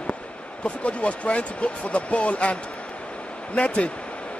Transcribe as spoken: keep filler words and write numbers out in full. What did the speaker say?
Kofi Koji was trying to go for the ball and Nete.